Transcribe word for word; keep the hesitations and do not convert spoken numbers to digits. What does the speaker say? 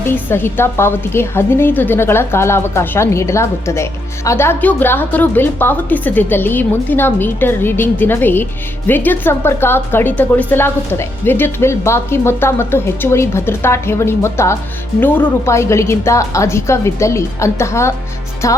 ಸಹಿತ ಪಾವತಿಗೆ ಹದಿನೈದು ದಿನಗಳ ಕಾಲಾವಕಾಶ ನೀಡಲಾಗುತ್ತದೆ. ಆದಾಗ್ಯೂ, ಗ್ರಾಹಕರು ಬಿಲ್ ಪಾವತಿಸದಿದ್ದಲ್ಲಿ ಮುಂದಿನ ಮೀಟರ್ ರೀಡಿಂಗ್ ದಿನವೇ ವಿದ್ಯುತ್ ಸಂಪರ್ಕ ಕಡಿತಗೊಳಿಸಲಾಗುತ್ತದೆ. ವಿದ್ಯುತ್ ಬಿಲ್ ಬಾಕಿ ಮೊತ್ತ ಮತ್ತು ಹೆಚ್ಚುವರಿ ಭದ್ರತಾ ಠೇವಣಿ ಮೊತ್ತ ನೂರು ರೂಪಾಯಿಗಳಿಗಿಂತ ಅಧಿಕವಿದ್ದಲ್ಲಿ ಅಂತಹ.